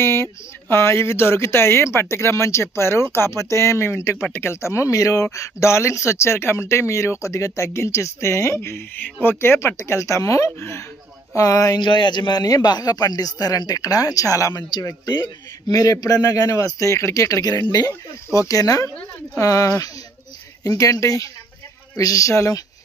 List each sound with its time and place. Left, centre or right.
0.0 s a man's voice: left
11.8 s a man's voice: left
14.6 s a man's voice: left